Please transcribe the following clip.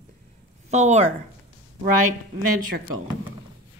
4, right ventricle.